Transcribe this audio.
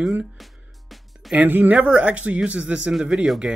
And he never actually uses this in the video game.